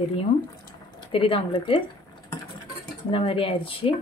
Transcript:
தெரியுதா உங்களுக்கு? இந்த மாதிரி ஆயிடுச்சு.